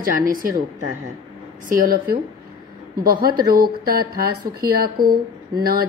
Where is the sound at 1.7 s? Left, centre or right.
Right.